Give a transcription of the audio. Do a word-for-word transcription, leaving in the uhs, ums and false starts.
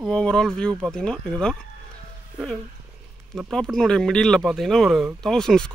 Overall view பார்த்தீங்கன்னா இதுதான். இந்த ப்ராப்பர்ட்டினுடைய மிடில் பார்த்தீங்கன்னா ஒரு தௌசண்ட்.